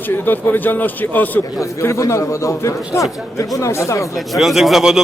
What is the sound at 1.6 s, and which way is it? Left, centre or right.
A man's voice, left.